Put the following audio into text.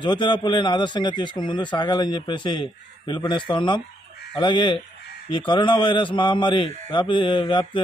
జ్యోతిరావు పూలేని ఆదర్శంగా తీసుకుని ముందుకు సాగాలని చెప్పేసి పిలుపునిస్తూ ఉన్నాం. అలాగే ఈ కరోనా వైరస్ మహమ్మారి వ్యాప్తి.